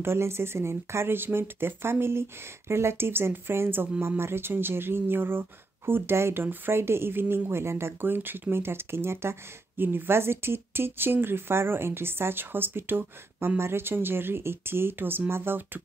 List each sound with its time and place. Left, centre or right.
0.0 s speech: right